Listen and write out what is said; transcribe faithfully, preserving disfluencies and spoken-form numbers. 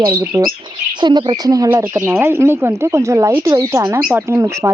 அழுகி போயிடும். ஸோ இந்த பிரச்சனைகள்லாம் இருக்கிறனால இன்றைக்கி வந்துட்டு கொஞ்சம் லைட் வெயிட்டான பாட்டிங் மிக்ஸ் மாதிரி.